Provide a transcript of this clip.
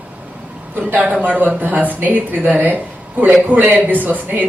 ತುಂಟಾಟ ಮಾಡುವಂತಹ ಸ್ನೇಹಿತರಿದ್ದಾರೆ, ಕೂಳೆ ಕೂಳೆ ಎಬ್ಬಿಸುವ ಸ್ನೇಹಿತರು.